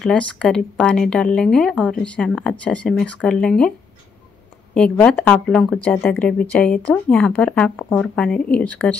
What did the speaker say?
Glass करीब पानी डाल लेंगे और इसे हम अच्छा से मिक्स कर लेंगे। एक बात, आप लोगों को ज़्यादा ग्रेवी चाहिए तो यहाँ पर आप और पानी यूज कर।